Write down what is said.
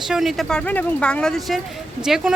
নিতে পারবেন এবং বাংলাদেশের যে কোনো।